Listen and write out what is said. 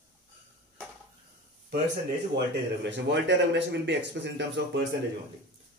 Percentage voltage regulation. Voltage regulation will be expressed in terms of percentage only.